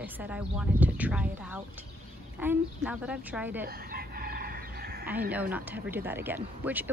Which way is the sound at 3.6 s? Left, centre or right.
Right.